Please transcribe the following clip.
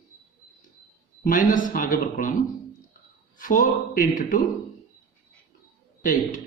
Minus ಹಾಗೆ ಬರ್ಕೊಳ್ಳೋಣ. 4 into 2 8.